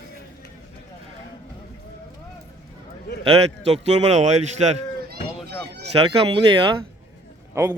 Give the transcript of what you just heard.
Evet Doktor Manav, hayırlı işler. Serkan bu ne ya? Ama bu